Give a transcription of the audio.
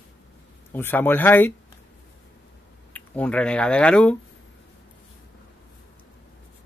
Un Samuel Hyde. Un Renegade Garou.